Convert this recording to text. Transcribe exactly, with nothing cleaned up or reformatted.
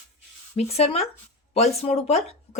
મિક્સરમાં pulse mode ઉપર.